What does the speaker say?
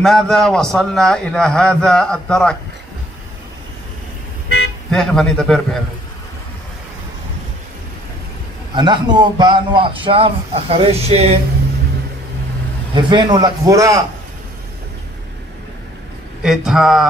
لماذا وصلنا إلى هذا الدرك؟ תכף אני אדבר בעברית. אנחנו באנו עכשיו אחרי שהבאנו לקבורה את.